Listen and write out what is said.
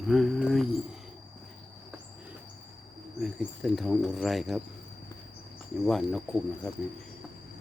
ไม้ นี่คือต้นทองอุไรครับ นี่ว่านนกคุ่มนะครับนี่